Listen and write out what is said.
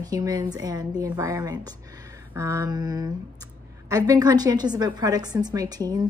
Humans and the environment. I've been conscientious about products since my teens.